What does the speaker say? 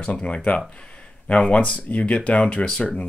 Something like that. Now, once you get down to a certain